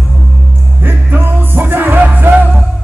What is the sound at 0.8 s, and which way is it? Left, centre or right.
Music, right.